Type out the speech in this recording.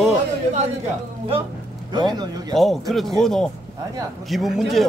어? 그래, 그거 넣어. 아니야. 기분 문제야.